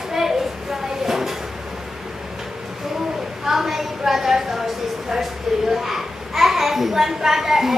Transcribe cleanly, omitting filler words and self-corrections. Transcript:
Where is Brian? How many brothers or sisters do you have? I have one brother.